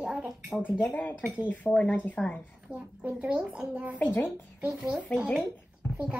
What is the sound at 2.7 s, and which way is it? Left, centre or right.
A child's voice, centre.